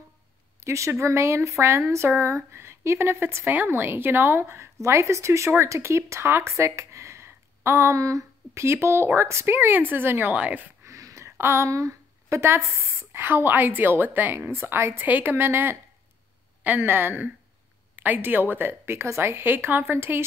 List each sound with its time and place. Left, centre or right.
0.6 s speech: right
10.3 s a woman's voice: right
10.8 s a woman's voice: right